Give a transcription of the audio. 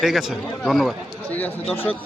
ঠিক আছে, ধন্যবাদ। ঠিক আছে দর্শক।